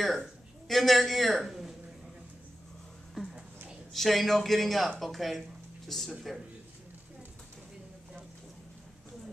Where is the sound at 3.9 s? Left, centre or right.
Centre.